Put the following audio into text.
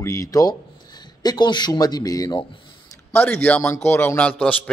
Pulito e consuma di meno. Ma arriviamo ancora a un altro aspetto.